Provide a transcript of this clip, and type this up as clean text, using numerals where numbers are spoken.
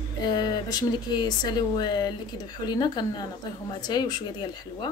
باش ملي كيساليو اللي كيذبحوا لينا كنعطيهم اتاي وشوية ديال الحلوة.